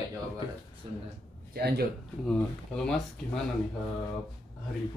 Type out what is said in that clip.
Jawa Barat, Sunda, Cianjur. Halo Mas, gimana nih Hari Ibu?